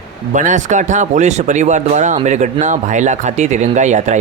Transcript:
Banaskantha police પરિવાર દ્વારા અમીરગઢના ભાયલા ખાતે તિરંગા યાત્રા.